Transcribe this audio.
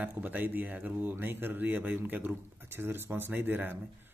आपको बता ही दिया है। अगर वो नहीं कर रही है भाई, उनका ग्रुप अच्छे से रिस्पॉन्स नहीं दे रहा है हमें,